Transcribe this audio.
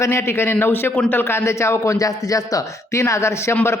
या ठिकाणी 900 क्विंटल कांद्याची आवक होऊन जास्तीत जास्त 3100.